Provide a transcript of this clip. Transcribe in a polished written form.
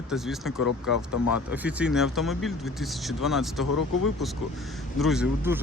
Та, звісно, коробка автомат. Офіційний автомобіль 2012 року випуску. Друзі, у дуже